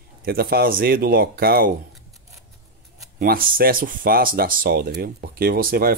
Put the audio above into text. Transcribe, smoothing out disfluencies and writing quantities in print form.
Tenta fazer do local um acesso fácil da solda, viu? Porque você vai